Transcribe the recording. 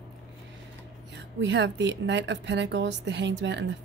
Yeah, we have the Knight of Pentacles, the Hanged Man, and the